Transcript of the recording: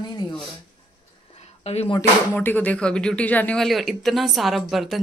ही नहीं हो रहा है। अभी मोटी को देखो, अभी ड्यूटी जाने वाली और इतना सारा बर्तन।